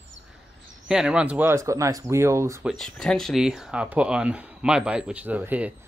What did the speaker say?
Yeah, and it runs well. It's got nice wheels, which potentially I'll put on my bike, which is over here.